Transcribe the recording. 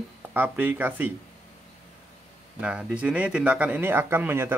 aplikasi. Nah, di sini tindakan ini akan menyetel